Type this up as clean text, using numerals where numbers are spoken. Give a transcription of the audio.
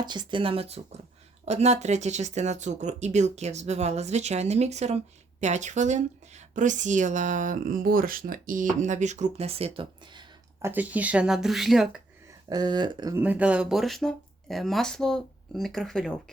Частинами цукру. 1/3 частина цукру і білки взбивала звичайним міксером 5 хвилин, просіяла борошно і на більш крупне сито, а точніше на друшляк мигдалеве борошно, масло в мікрохвильовки.